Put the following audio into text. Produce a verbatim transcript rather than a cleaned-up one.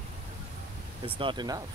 It's not enough.